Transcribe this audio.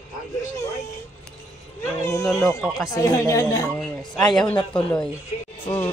Niloloko kasi nila yan. Ayaw na tuloy.